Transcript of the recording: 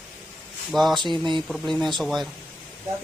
Baka kasi may problema yan sa wire.